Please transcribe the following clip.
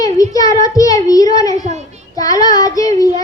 વિચારોથી એ વીરોને સંગ. ચાલો આજે.